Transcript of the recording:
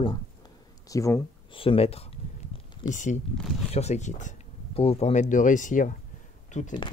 Qui vont se mettre ici sur ces kits pour vous permettre de réussir toutes.